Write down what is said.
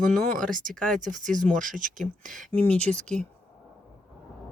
Воно розтікається в ці зморшечки мімічні.